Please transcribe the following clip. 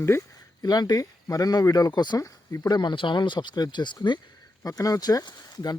ఇలాంటి మరెన్నో వీడియోల కోసం ఇప్పుడే మన ఛానల్ను సబ్స్క్రైబ్ చేసుకుని పక్కనే వచ్చే గంట.